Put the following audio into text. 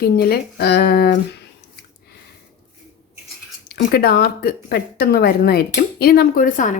നമുക്ക് ഡാർക്ക് പെട്ടെന്ന് വരുന്നതായിരിക്കും. ഇനി നമുക്കൊരു സാധനം.